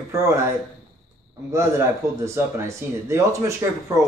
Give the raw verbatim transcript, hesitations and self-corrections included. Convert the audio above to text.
Pro, and I, I'm glad that I pulled this up and I seen it. The Ultimate Scraper Pro.